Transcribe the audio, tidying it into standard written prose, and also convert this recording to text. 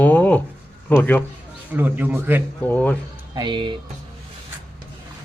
หลุดอยู่ หลุดอยู่เมื่อคืน โอ้ย ไอ้